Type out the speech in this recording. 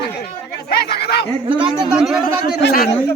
একজন আরেকজনকে আঘাত করতে হবে ভাই।